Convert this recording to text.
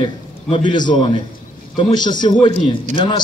Мобілізованих. Тому що сьогодні для наших